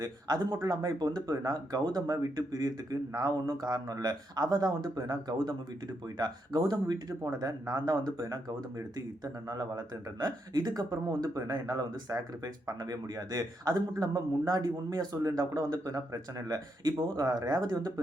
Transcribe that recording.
அது மட்டும் இல்லாம இப்போ வந்து பார்த்தீங்கன்னா, கௌதம விட்டு பிரியறதுக்கு நான் ஒண்ணும் காரணம் இல்ல. அவ தான் வந்து பார்த்தீங்கன்னா கௌதம விட்டுட்டு போயிட்டா. கௌதம் விட்டுட்டு போனத நான் தான் வந்து பார்த்தீங்கன்னா கௌதம் எடுத்து இத்தன நாளா வளர்த்துட்டு இருந்தேன். இதுக்கப்புறமும் வந்து பார்த்தீங்கன்னா என்னால வந்து சாக்ரிஃபைஸ் பண்ணவே முடியாது. அது மட்டும் இல்லாம முன்னாடி உண்மைய சொல்லியிருந்தா கூட வந்து பார்த்தீங்கன்னா பிரச்சனை இல்ல. இப்போ ரேவதி வந்து.